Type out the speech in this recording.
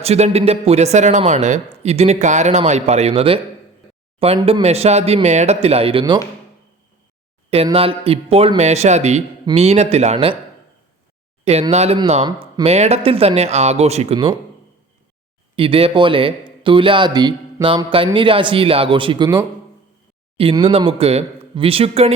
അച്ചുതണ്ടിന്റെ പുരസരണമാണ് ഇതിന് കാരണമായി പറയുന്നത്. പണ്ട് മേഷാദി മേടത്തിലായിരുന്നു. എന്നാൽ ഇപ്പോൾ മേഷാദി മീനത്തിലാണ്. എന്നാലും നാം മേടത്തിൽ തന്നെ ആഘോഷിക്കുന്നു. ഇതേപോലെ തുലാദി നാം കന്നിരാശിയിൽ ആഘോഷിക്കുന്നു. ഇന്ന് നമുക്ക് വിഷുക്കണി.